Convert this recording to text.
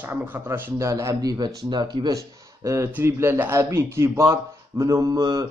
شحال من خطره شفنا العام اللي فات، شفنا كيفاش دريبلا لاعبين كبار منهم.